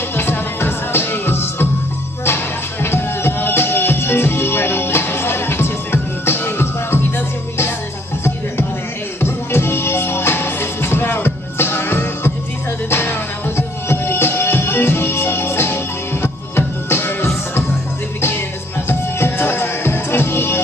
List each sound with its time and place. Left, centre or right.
0.1 s music: left
9.2 s music: left
13.6 s music: left
18.9 s music: left